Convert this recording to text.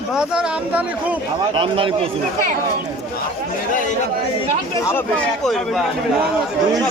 বাজার আমদানি খুব। আমদানি প্রচুর।